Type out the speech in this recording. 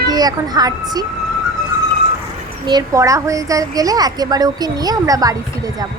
দিয়ে এখন হাঁটছি। মেয়ের পড়া হয়ে গেলে একেবারে ওকে নিয়ে আমরা বাড়ি ফিরে যাব।